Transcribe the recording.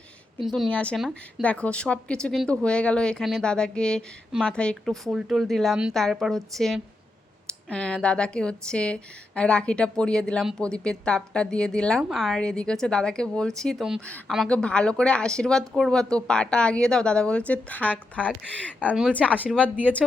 কিন্তু নিয়ে আসে না। দেখো সব কিছু কিন্তু হয়ে গেল। এখানে দাদাকে মাথায় একটু ফুল টুল দিলাম, তারপর হচ্ছে দাদাকে হচ্ছে রাখিটা পরিয়ে দিলাম, প্রদীপের তাপটা দিয়ে দিলাম। আর এদিকে হচ্ছে দাদাকে বলছি তো আমাকে ভালো করে আশীর্বাদ করবা তো, পাটা আগিয়ে দাও। দাদা বলছে থাক থাক। আমি বলছি আশীর্বাদ দিয়েছো।